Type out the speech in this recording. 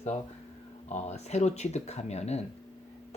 그래서 새로 취득하면은.